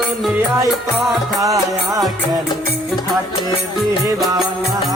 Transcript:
দুনিয়ায় পাঠায়া কেন থাকে দিবানা।